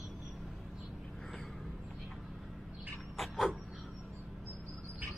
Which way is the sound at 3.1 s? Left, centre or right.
Centre.